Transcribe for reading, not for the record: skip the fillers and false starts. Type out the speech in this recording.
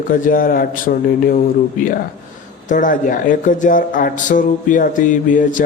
1890 રૂપિયા. તળાજા 1800 રૂપિયાથી 2000.